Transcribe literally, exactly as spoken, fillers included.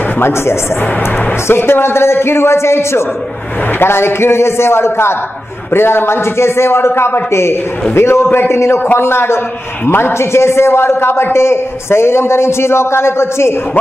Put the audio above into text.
మంచి చేస్తాడు. శక్తివంతులైతే కీడు కూడా చేయొచ్చు, కానీ ఆయన కీడు చేసేవాడు కాదు. ప్రియులారా, మంచి చేసేవాడు కాబట్టి విలువ పెట్టి నిన్ను కొన్నాడు. మంచి చేసేవాడు కాబట్టి శరీరం ధరించి లోకానికి వచ్చి.